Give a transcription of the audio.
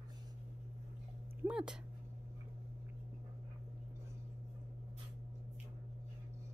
What?